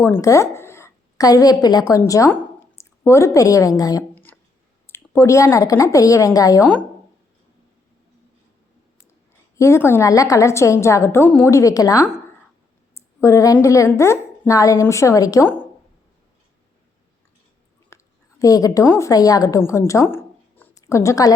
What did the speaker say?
ஸ்பூனுக்கு கருவேப்பிலை கொஞ்சம், ஒரு பெரிய வெங்காயம், பொடியாக நறுக்குன பெரிய வெங்காயம். இது கொஞ்சம் நல்லா கலர் சேஞ்ச் ஆகட்டும், மூடி வைக்கலாம். ஒரு 2லேருந்து 4 நிமிஷம் வரைக்கும் வேகட்டும், ஃப்ரை ஆகட்டும். கொஞ்சம் கொஞ்சம் கலர்.